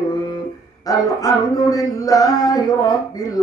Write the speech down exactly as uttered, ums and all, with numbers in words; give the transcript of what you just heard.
Alhamdulillahi rabbil.